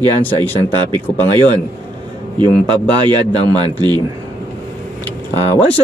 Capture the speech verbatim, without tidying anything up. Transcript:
Yan sa isang topic ko pa ngayon, yung pagbayad ng monthly. Uh, once.